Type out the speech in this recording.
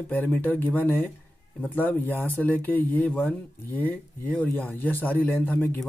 Parameter given है, मतलब यहाँ से लेके ये 1, ये और यहाँ, ये सारी लेंथ हमें गिवन।